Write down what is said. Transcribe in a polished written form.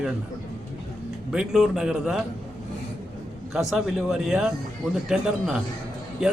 ಬೆಂಗಳೂರು ನಗರದ ಕಸ ವಿಲೇವಾರಿಯ ಒಂದು ಟೆಂಡರ್ನ.